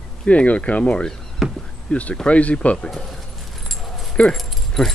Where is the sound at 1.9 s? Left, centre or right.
Left.